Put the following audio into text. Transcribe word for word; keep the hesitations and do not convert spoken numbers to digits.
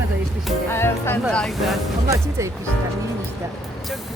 더 예쁘신데. Ayu, sen daha güzelsin. 엄마 진짜 예쁘시다. 미인이시다. Çok.